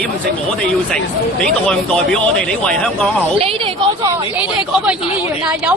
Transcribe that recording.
你唔食，我哋要食。你代唔代表我哋？你為香港好。你哋嗰個議員啊，有。